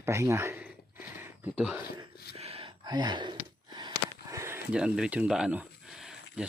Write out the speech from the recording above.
Pahinga. Dito. Ayan. Diyan ang diretsong daan, oh. Diyan.